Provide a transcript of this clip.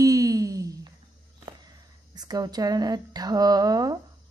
इसका उच्चारण है ढ।